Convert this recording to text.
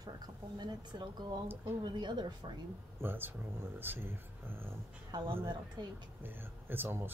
For a couple minutes, it'll go all over the other frame. Well, that's what I wanted to see. How long that'll take. Yeah, it's almost.